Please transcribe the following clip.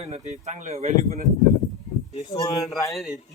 ना, ते चांगलं व्हॅल्यू पण असते त्याला. हे 16 ड्राय आहे.